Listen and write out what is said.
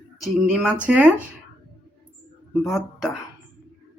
চিংড়ি মাছের ভর্তা।